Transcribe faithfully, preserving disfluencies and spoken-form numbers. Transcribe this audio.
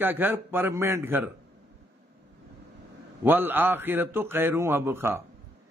का घर परमानेंट घर। वल आखिरतु खैरुन अबका।